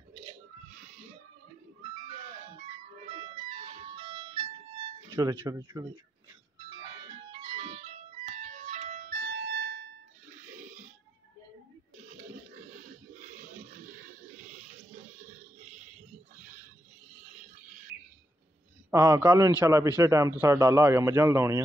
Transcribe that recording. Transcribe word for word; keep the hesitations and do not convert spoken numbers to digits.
छोटे छोटे छोटे। हाँ, कल इंशाल्लाह पिछले टाइम तो साढ़ा डाला आ गया, मज्झां लदाउनियां।